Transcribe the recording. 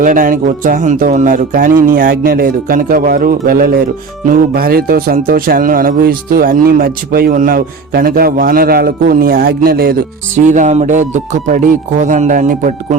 వెళ్ళడానికి ఉత్సాహంతో ఉన్నారు. కానీ నీ ఆజ్ఞ లేదు కనుక వారు వెళ్ళలేరు. నువ్వు భార్యతో సంతోషాలను అనుభవిస్తూ అన్నీ మర్చిపోయి ఉన్నావు కనుక వానరాలకు నీ ఆజ్ఞ లేదు. శ్రీరాముడే దుఃఖపడి కోదండాన్ని పట్టుకుంటూ.